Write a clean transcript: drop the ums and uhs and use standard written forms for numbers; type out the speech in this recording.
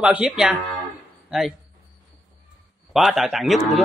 Bao ship nha. Đây. Quá trời tàn nhất cô chú.